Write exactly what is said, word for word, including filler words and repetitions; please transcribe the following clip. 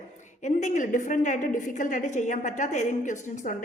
എന്തെങ്കിലും ഡിഫറെന്റ് ആയിട്ട്, ഡിഫിക്കൽട്ടായിട്ട് ചെയ്യാൻ പറ്റാത്ത ഏതെങ്കിലും ക്വസ്റ്റ്യൻസ്.